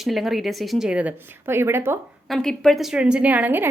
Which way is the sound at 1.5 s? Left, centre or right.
Right.